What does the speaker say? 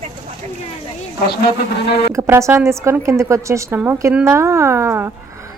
ఇంకా ప్రసాదం తీసుకొని కిందకి వచ్చేసినాము. కింద.